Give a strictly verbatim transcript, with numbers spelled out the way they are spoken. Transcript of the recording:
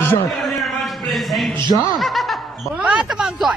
Já. Já? Vai tomar no zóio.